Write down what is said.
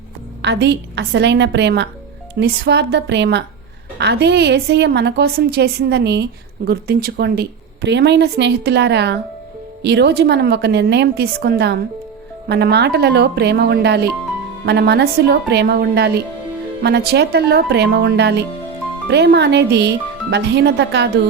అది అసలైన ప్రేమ, నిస్వార్థ ప్రేమ. అదే యేసయ్య మన కోసం చేసిందని గుర్తుంచుకోండి. ప్రియమైన స్నేహితులారా, ఈరోజు మనం ఒక నిర్ణయం తీసుకుందాం. మన మాటలలో ప్రేమ ఉండాలి, మన మనస్సులో ప్రేమ ఉండాలి, మన చేతల్లో ప్రేమ ఉండాలి. ప్రేమ అనేది బలహీనత కాదు.